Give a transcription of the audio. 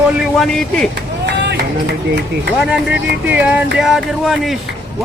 Only 180. 180. 180 and the other one is